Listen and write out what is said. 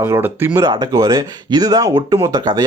அவங்களோட திமிரை அடக்குவார். இதுதான் ஒட்டுமொத்த கதையாக.